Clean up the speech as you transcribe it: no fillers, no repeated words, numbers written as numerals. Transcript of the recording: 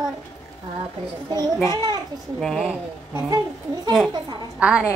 아, 그러셨어요? 이거 네. 잘라주신 네. 네. 우리 사장님도 잘하셨어요. 아, 네.